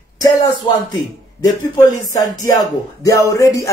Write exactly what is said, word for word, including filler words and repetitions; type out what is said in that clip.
Tell us one thing. The people in Santiago, they are already.